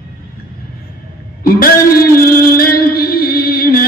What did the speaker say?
بل الذين.